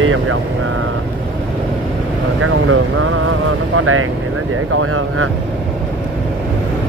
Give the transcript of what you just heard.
Đi vòng vòng các con đường nó có đèn thì nó dễ coi hơn ha.